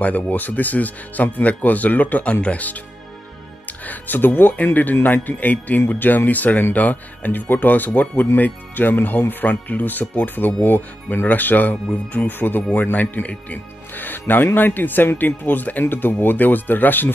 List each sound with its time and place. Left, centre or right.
0.0 s speech: left
3.8 s speech: left
12.3 s speech: left